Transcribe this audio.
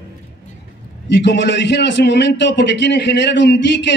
Y como lo dijeron hace un momento, porque quieren generar un dique.